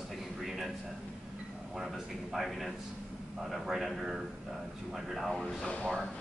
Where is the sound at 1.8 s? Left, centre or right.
Centre.